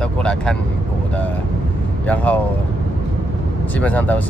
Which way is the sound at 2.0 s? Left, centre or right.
Centre.